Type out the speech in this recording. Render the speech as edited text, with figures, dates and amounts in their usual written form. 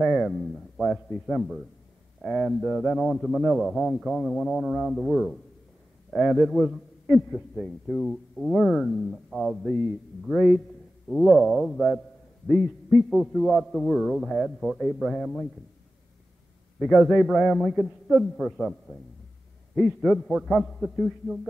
Japan last December, and then on to Manila, Hong Kong, and went on around the world. And it was interesting to learn of the great love that these people throughout the world had for Abraham Lincoln. Because Abraham Lincoln stood for something. He stood for constitutional